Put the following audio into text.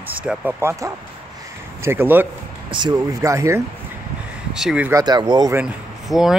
Step up on top. Take a look, see what we've got here. See, we've got that woven flooring.